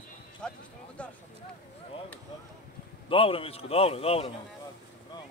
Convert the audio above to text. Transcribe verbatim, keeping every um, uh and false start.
Šta ti što nego Darha? Dobro, Mićko, dobro, dobro, momke.